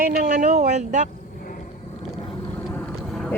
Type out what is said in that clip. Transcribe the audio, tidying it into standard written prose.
Ng ano, wild duck.